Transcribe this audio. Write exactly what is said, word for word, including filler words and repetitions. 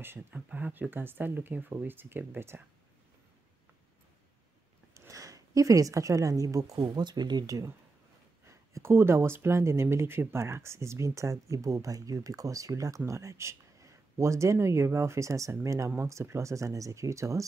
And perhaps you can start looking for ways to get better. If it is actually an Igbo coup, what will you do? A coup that was planned in a military barracks is being tagged Igbo by you because you lack knowledge. Was there no Yoruba officers and men amongst the plotters and executors?